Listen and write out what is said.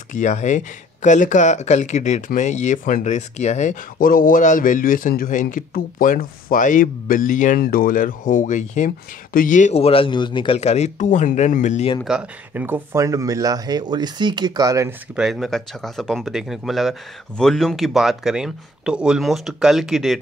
किया है। कल की डेट में ये फंड रेस किया है और ओवरऑल वैल्यूएशन जो है इनकी 2.5 बिलियन डॉलर हो गई है। तो ये ओवरऑल न्यूज़ निकल के आ रही है, 200 मिलियन का इनको फंड मिला है और इसी के कारण इसकी प्राइस में एक अच्छा खासा पंप देखने को मिला। अगर वॉल्यूम की बात करें तो ऑलमोस्ट कल की डेट।